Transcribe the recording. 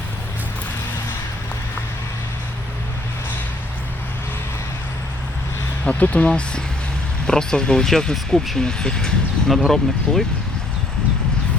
А тут у нас просто величезне скупчення цих надгробних плит.